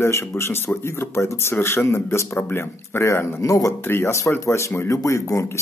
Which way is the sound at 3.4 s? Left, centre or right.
Left.